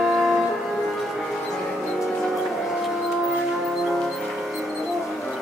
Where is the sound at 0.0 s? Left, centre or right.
Centre.